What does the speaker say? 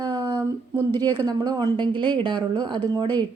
മുന്തിരിയൊക്കെ നമ്മൾ ഉണ്ടെങ്കിലേ ഇടാറുള്ളൂ, അതും കൂടെ.